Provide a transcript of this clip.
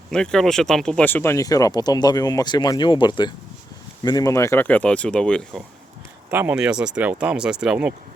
Ну і, короче, там туди-сюди ніхера, потім дав йому максимальні оберти. Він именно як ракета отсюда виїхав. Там он я застряв, там застряв. Ну,